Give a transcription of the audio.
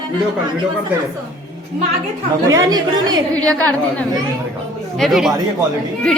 Video काढ, video काढ त्याच्यात. मागे थांब. विहान, इकडून ये. व्हिडिओ काढते ना मी. व्हिडिओ भारी आहे क्वालिटी.